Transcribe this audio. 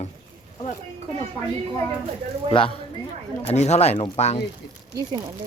เอาแบบขนมปังดีกว่า ละ อันนี้เท่าไหร่ขนมปัง 20เหมือนเดิม